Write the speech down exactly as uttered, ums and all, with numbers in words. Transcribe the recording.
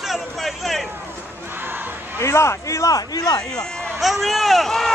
Celebrate later. Eli, Eli, Eli, Eli. Hurry up!